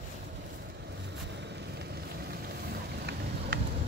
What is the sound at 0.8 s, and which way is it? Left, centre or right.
Vehicle, right.